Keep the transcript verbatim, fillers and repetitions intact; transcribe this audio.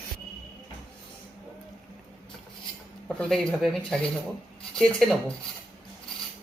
পটলটা এইভাবে আমি ছাড়িয়ে নেবো, চেঁচে নেবো।